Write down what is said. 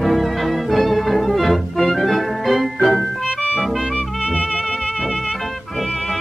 (no speech)